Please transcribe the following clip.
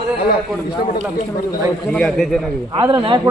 ಈಗ 15 ಜನ. ಆದ್ರೆ ನ್ಯಾಯ.